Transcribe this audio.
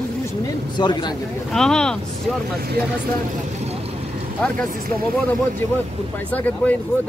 روش منین بسیار گرنگ دیگه. آها. بسیار مزه هم هستن. هر کس اسلام آباد آمد، جیبای پر پیسه کد باین خود.